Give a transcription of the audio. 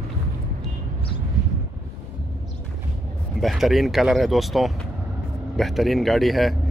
बेहतरीन कलर है दोस्तों, बेहतरीन गाड़ी है।